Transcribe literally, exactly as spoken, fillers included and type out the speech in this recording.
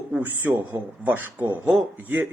Усього важкого є.